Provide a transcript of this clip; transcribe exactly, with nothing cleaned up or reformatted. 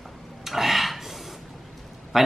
Phải.